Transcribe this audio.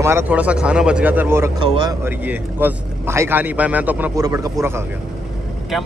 हमारा थोड़ा सा खाना बच गया था, वो रखा हुआ है, और ये because भाई खा नहीं पाया, मैं तो अपना पूरा बड़का पूरा खा गया।